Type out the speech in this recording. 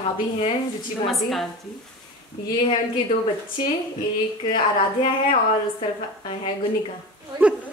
भाभी हैं रुचि भाभी। नमस्कार जी। ये है उनके दो बच्चे, एक आराध्या है और उस तरफ है गुनिका।